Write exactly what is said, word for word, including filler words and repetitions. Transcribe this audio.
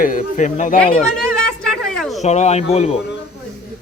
Frame নাও, দাঁড়াও দাঁড়াও। বলবে, ব্যাস স্টার্ট হয়ে যাবো। সরো, আমি বলবো।